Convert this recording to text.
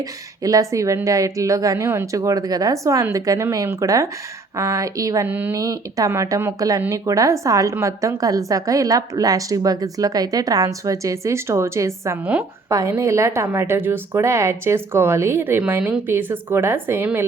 ఇలా సీవెండి వాటిల్లో కానీ ఉంచకూడదు కదా. సో అందుకని మేము కూడా ఇవన్నీ టమాటా ముక్కలు అన్నీ కూడా సాల్ట్ మొత్తం కలిసాక ఇలా ప్లాస్టిక్ బకెట్స్లోకి అయితే ట్రాన్స్ఫర్ చేసి స్టోర్ చేస్తాము. పైన ఇలా టమాటో జ్యూస్ కూడా యాడ్ చేసుకోవాలి. రిమైనింగ్ పీసెస్ కూడా సేమ్.